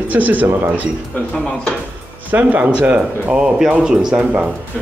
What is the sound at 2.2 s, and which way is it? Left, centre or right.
Speech, right.